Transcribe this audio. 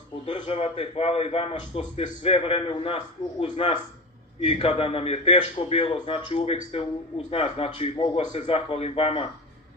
Podržavate, hvala i vama što ste sve vreme uz nas i kada nam je teško bilo, znači uvek ste uz nas, znači mogu da se zahvalim vama.